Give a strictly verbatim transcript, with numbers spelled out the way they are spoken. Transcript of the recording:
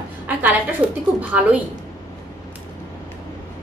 আর কালারটা সত্যি খুব ভালোই।